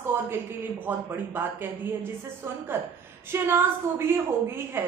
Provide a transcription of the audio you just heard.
कौर गिल के लिए बहुत बड़ी बात कह दी है, जिसे सुनकर शहनाज को भी होगी।